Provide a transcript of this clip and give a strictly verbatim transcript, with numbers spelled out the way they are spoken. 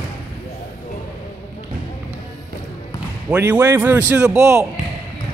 When you're waiting for the receive the ball,